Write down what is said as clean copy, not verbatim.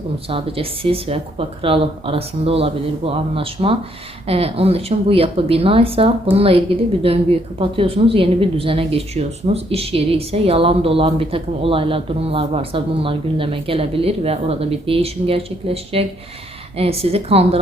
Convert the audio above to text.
Bunu sadece siz ve Kupa Kralı arasında olabilir bu anlaşma. Onun için bu yapı binaysa bununla ilgili bir döngüyü kapatıyorsunuz. Yeni bir düzene geçiyorsunuz. İş yeri ise yalan dolan bir takım olaylar, durumlar varsa bunlar gündeme gelebilir ve orada bir değişim gerçekleşecek. Sizi kandıran